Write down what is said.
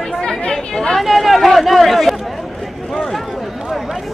No.